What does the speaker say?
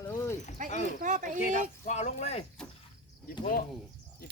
เลย ไปอีกพ่อไปอีก โอเคครับพ่อเอาลงเลย อีพ่อ